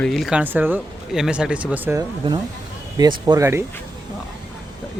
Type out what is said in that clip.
ಇಲ್ಲಿ ಕಾಣಿಸ್ತಾ ಇರೋದು MSRTC bus. ಇದನ್ನು BS4 ಗಾಡಿ.